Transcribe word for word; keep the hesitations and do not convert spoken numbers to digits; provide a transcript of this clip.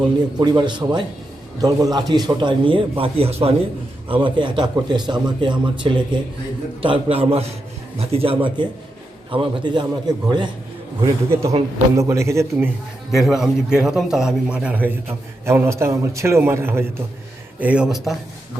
নিয়ে পরিবারের সবাই দলবল লাঠি সোটা নিয়ে বাকি হাসুয়া নিয়ে আমাকে অ্যাটাক করতে এসেছে, আমাকে, আমার ছেলেকে। তারপরে আমার ভাতিজা আমাকে আমার ভাতিজা আমাকে ঘুরে ঘুরে ঢুকে তখন বন্ধ করে রেখেছে, তুমি বের হবে। আমি যদি বের হতাম তাহলে আমি মার্ডার হয়ে যেতাম। এমন অবস্থায় আমার ছেলেও মার্ডার হয়ে যেত। এই অবস্থা।